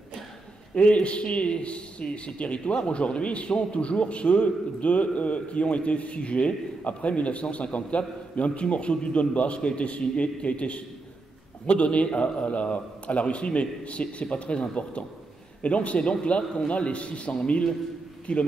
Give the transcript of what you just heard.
Et ces territoires, aujourd'hui, sont toujours ceux qui ont été figés après 1954. Il y a un petit morceau du Donbass qui a été signé, qui a été redonné à la Russie, mais ce n'est pas très important. Et donc, c'est donc là qu'on a les 600 000 km.